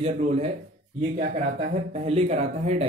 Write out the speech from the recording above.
Role है, ये क्या कराता है, पहले कराता है।